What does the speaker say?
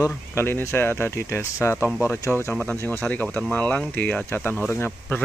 Kali ini saya ada di Desa Tomporejo, Kecamatan Singosari, Kabupaten Malang, di hajatan horornya